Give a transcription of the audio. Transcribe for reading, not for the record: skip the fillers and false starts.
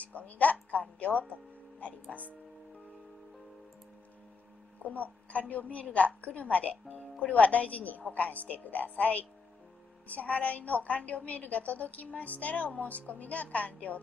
し込みが完了となります。この完了メールが来るまで、これは大事に保管してください。支払いの完了メールが届きましたら、お申し込みが完了。